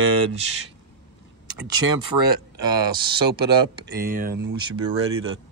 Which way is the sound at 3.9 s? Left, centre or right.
Right.